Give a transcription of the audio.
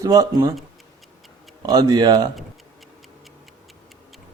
Teslimat mı? Hadi ya.